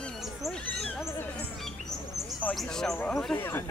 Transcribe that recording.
Oh, you show off.